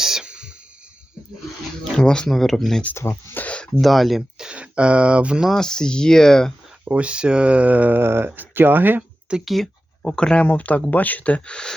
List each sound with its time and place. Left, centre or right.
0.0 s a sound: centre
1.8 s speech: centre
2.3 s speech: centre
2.9 s speech: left
3.3 s a sound: left
3.8 s speech: centre
4.4 s throat clearing: right
5.5 s speech: centre
6.8 s speech: right
7.9 s speech: right
9.5 s speech: centre
10.4 s speech: left